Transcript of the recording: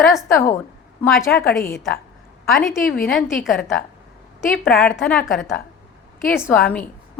त्रस्त होऊन माझ्याकडे येता आणि ती विनंती करता, ती प्रार्थना करता की स्वामी.